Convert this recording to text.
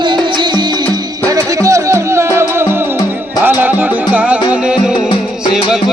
నుంచి ప్రగతి కోరుకున్నావు. పాలకుడు కాదు నేను, సేవకుడు.